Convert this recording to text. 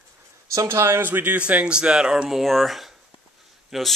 Sometimes we do things that are more,